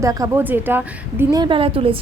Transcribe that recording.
দেখাবো যেটা দিনের বেলা তুলেছি।